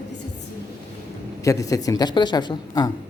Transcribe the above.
57. 57 теж подешевшало? А,